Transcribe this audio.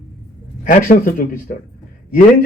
Actions చూపిస్తాడు. ఏం.